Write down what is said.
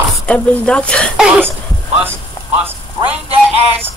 Every doctor. Must bring that ass.